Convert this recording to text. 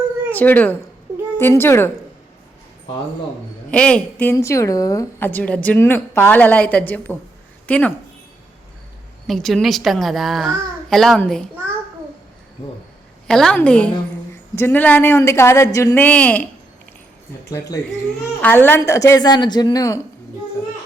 చూడు, తిని చూడు. పాల్లో ఉందిగా. ఏ తిని చూడు, అది చూడు, ఆ జున్ను పాలు ఎలా అవుతుంది చెప్పు. తిను, నీకు జున్ను ఇష్టం కదా. ఎలా ఉంది? ఓ, ఎలా ఉంది? జున్నులానే ఉంది కాదా? జున్నే. ఎట్లా ఎట్లా ఇది? అల్లంతో చేశాను జున్ను.